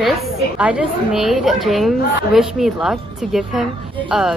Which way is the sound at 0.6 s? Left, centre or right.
Centre.